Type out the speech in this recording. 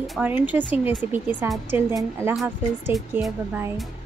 और interesting recipe के साथ। टिल then, अल्लाह हाफिज़, take care, bye bye.